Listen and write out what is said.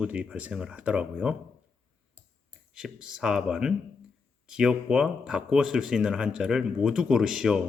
들이 발생을 하더라고요. 14번 기역과 바꾸어 쓸 수 있는 한자를 모두 고르시오.